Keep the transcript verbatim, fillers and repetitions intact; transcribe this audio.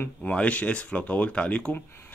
ومعلش اسف لو طولت عليكم.